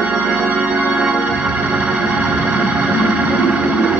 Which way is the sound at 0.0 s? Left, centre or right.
Centre.